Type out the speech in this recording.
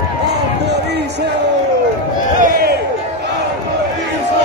Autorizo!